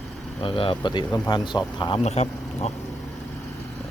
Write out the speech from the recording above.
แล้วก็ปฏิสัมพันธ์สอบถามนะครับเนาะ